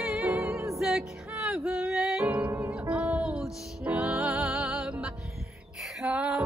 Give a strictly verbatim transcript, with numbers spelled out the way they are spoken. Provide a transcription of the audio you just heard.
Is a cabaret, old chum. Come.